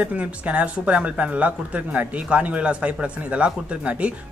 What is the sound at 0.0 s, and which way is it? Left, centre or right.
Speech, right.